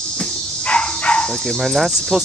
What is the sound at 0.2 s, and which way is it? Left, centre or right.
Cricket, centre.